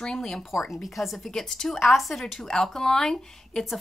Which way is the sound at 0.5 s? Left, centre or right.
Centre.